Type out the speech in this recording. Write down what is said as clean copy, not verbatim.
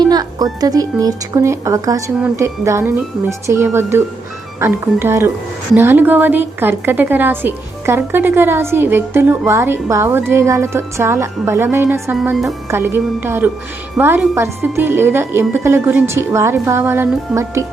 కొత్తది నేర్చుకునే అవకాశం ఉంటే దానిని మిస్ చేయవద్దు అనుకుంటారు. నాలుగవది కర్కటక రాశి. కర్కటక రాశి వ్యక్తులు వారి భావోద్వేగాలతో చాలా బలమైన సంబంధం కలిగి ఉంటారు. వారు పరిస్థితి లేదా ఎంపికల గురించి వారి భావాలను బట్టి.